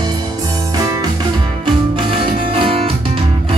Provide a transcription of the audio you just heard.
(no speech)